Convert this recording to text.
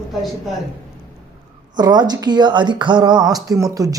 ಒತ್ತಾಯಿಸಿದ್ದಾರೆ. ರಾಜಕೀಯ ಅಧಿಕಾರ, ಆಸ್ತಿ ಮತ್ತು.